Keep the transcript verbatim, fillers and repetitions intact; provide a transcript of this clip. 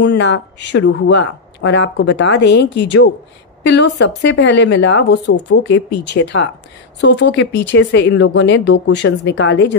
ढूंढना शुरू हुआ। और आपको बता दें कि जो पिलो सबसे पहले मिला वो सोफों के पीछे था। सोफों के पीछे से इन लोगों ने दो कुशन्स निकाले।